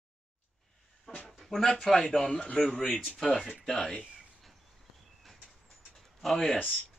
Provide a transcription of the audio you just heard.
When I played on Lou Reed's Perfect Day, oh yes,